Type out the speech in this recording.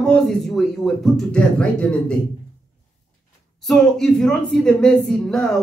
Moses, you were put to death right then and there. So if you don't see the mercy now,